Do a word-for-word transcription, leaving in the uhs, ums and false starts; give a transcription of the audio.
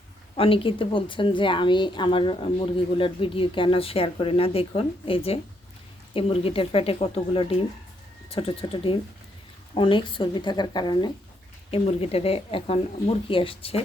অনেকেই তো বলছেন যে আমি আমার মুরগিগুলোর ভিডিও কেন শেয়ার করি না। দেখুন, এই যে এই মুরগিটার পেটে কতগুলো ডিম, ছোট ছোট ডিম, অনেক চর্বি থাকার কারণে এই মুরগিটারে এখন মুরগি আসছে।